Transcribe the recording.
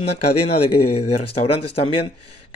Una cadena de restaurantes también.